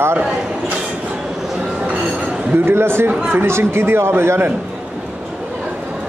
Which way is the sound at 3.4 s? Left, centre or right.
Right.